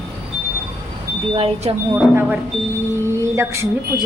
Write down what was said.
दिवाळीच्या मुहूर्तावरती लक्ष्मीपूजन.